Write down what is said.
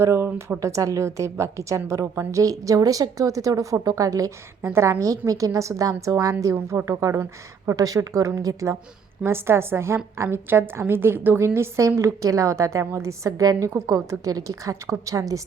बरोबर फोटो चालले होते, बाकीच्यांबरोबर पण जेवढे शक्य होते तेवढे फोटो काढले. नंतर आम्ही एकमेकींनासुद्धा आमचं वाण देऊन फोटो काढून फोटोशूट करून घेतलं. मस्त असं ह्या आम्ही दोघींनी सेम लुक केला होता, त्यामध्ये सगळ्यांनी खूप कौतुक केलं की खूप छान दिसतं.